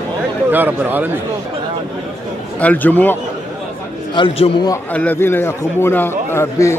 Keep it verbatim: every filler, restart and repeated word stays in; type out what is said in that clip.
يا رب العالمين. الجموع الجموع الذين يقومون.